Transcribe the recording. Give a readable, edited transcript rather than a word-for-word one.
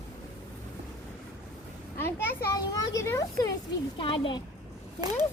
Arkadaşlar limon görüyor musunuz bilgisayarda? Görüyor musunuz?